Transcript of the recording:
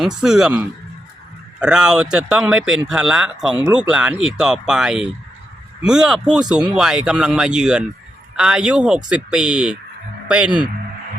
เสื่อม เราจะต้องไม่เป็นภาระของลูกหลานอีกต่อไป เมื่อผู้สูงวัยกำลังมาเยือน อายุ 60 ปี เป็น